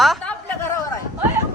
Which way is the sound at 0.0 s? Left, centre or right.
Centre.